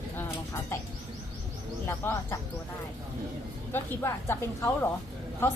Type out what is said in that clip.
รองเท้าแตะ แล้วก็จับตัวได้ ก็คิดว่าจะเป็นเขาเหรอเขา